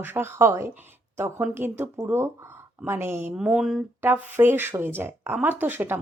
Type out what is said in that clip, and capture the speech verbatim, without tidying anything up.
বসা হয় তখন কিন্তু পুরো মানে মনটা ফ্রেশ হয়ে যায়, আমার তো সেটা।